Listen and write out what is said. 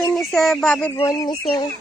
নিছে, বাবির বোন নিছে।